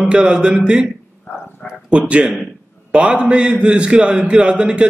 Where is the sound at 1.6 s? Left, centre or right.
Centre.